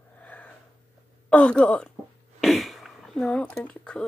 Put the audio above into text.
Oh god. No, I don't think you could.